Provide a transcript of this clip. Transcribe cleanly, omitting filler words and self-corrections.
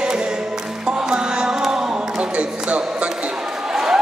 On my own. Okay, so thank you.